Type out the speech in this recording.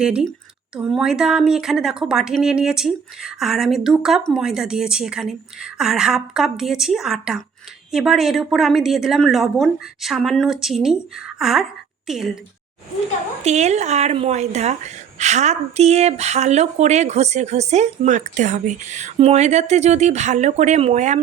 Ready. তো ময়দা আমি এখানে দেখো বাটি নিয়ে নিয়েছি, আর আমি 2 কাপ ময়দা দিয়েছি এখানে, আর হাফ কাপ দিয়েছি আটা। এবার এর উপর আমি দিয়ে দিলাম লবণ, সামান্য চিনি আর তেল। তেল আর ময়দা হাত দিয়ে ভালো করে ঘষে ঘষে মাখতে হবে। ময়দাতে যদি ভালো করে ময়াম।